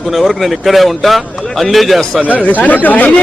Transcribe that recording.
వరకు నేను ఇక్కడే ఉంటా, అన్నీ చేస్తాను.